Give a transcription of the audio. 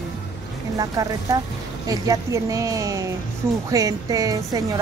En la carreta, él ya tiene su gente, señora.